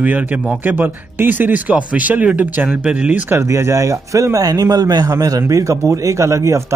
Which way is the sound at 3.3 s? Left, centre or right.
Right.